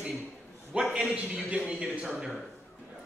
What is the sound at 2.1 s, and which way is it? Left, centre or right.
Speech, centre.